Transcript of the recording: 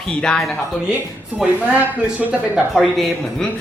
ได้นะครับ ตัวนี้สวยมากคือชุดจะเป็นแบบ holiday เหมือน